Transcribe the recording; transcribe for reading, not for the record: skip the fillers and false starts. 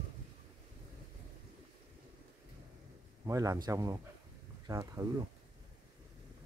Mới làm xong luôn, ra thử luôn.